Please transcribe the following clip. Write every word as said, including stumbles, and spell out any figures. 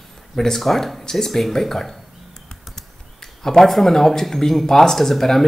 If it is card, it says paying by card. Apart from an object being passed as a parameter.